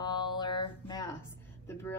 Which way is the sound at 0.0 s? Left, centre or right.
Centre.